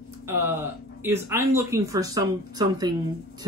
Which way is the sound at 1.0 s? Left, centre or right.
Centre.